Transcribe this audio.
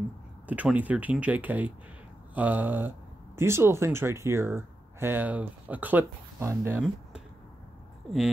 The 2013 JK. These little things right here have a clip on them.